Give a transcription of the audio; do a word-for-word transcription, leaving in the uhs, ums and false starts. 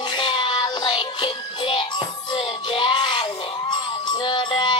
I like it, that's.